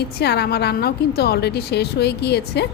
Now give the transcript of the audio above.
নিচ্ছি। আর আমার রান্নাও কিন্তু অলরেডি শেষ হয়ে গিয়েছে।